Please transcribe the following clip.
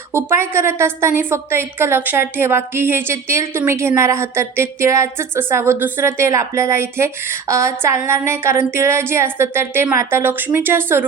उपाय करत असताना फक्त इतकं लक्षात ठेवा की हे जे तेल तुम्ही घेणार आहात तर ते तिळाचंच असावं, दुसरं तेल आपल्याला इथे चालणार नाही, कारण तिळ जे असतं तर ते माता लक्ष्मीच्या स्वरूप.